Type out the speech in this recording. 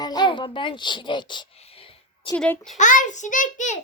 Merhaba, ben Çilek. Çilek. Hayır, Çilek değil.